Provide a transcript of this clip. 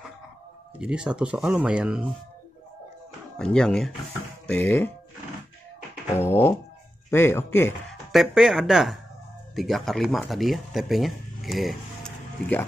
Jadi satu soal lumayan panjang ya. T, O, P. Oke. TP ada 3 akar 5 tadi ya TP-nya. Oke. 3.